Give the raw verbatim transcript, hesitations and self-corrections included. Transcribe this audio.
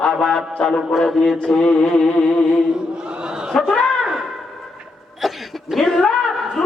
আবার চালু করে দিয়েছে। সুতরাং মিল্লাত।